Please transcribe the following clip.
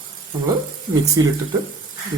നമ്മൾ മിക്സിയിലിട്ടിട്ട്.